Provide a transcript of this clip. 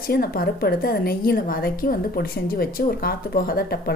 அந்த பருப்பு எடுத்து அதை நெய்யில் வதக்கி வந்து பொடி செஞ்சு வச்சு ஒரு காற்று போகாத டப்பாவில்.